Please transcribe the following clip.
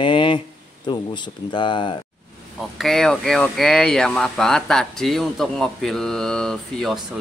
Tunggu sebentar. Oke, ya maaf banget tadi untuk mobil Vios.